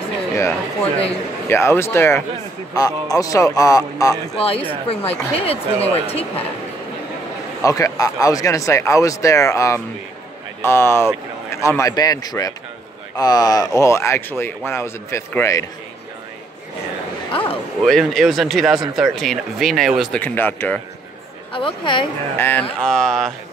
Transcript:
Yeah. Before they. Yeah, I was there. Also, Well, I used to bring my kids when they were at TPAC. Okay, I was gonna say I was there on my band trip. Well, actually, when I was in fifth grade. Oh. It was in 2013. Vine was the conductor. Oh, okay. And.